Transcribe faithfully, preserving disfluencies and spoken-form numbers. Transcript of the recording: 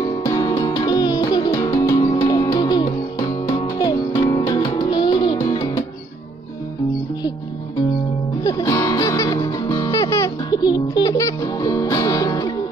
(no speech)